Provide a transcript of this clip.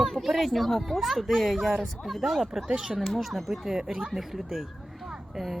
Попереднього посту, де я розповідала про те, що не можна бити рідних людей.